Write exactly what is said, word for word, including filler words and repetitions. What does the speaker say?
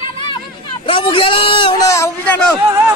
रावबो गैयालै हनै आब' बिदानो।